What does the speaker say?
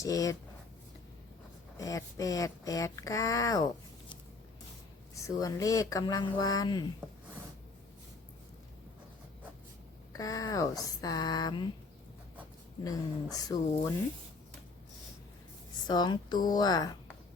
7 88 89 ส่วนเลขกำลังวัน 9310 สองตัว